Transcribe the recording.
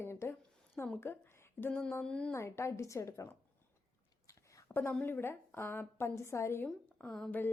കഴിഞ്ഞിട്ട് നമുക്ക് ഇതൊന്ന് നന്നായിട്ട് അടിച്ചെടുക്കണം. അപ്പോൾ നമ്മളിവിടെ പഞ്ചസാരയും